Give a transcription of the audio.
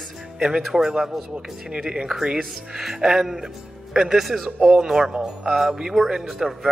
Inventory levels will continue to increase, and this is all normal. We were in just a